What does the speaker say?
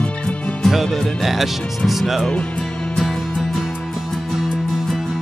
Covered in ashes and snow.